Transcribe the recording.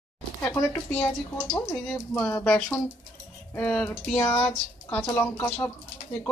এখন একটু পেঁয়াজি করব। এই যে বেসন, পেঁয়াজ, কাঁচা লঙ্কা সব।